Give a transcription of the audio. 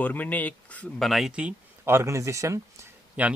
Government ने एक बनाई थी ऑर्गेनाइजेशन, यानी।